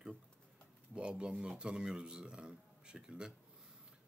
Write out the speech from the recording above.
Yok. Bu ablamları tanımıyoruz biz yani bir şekilde.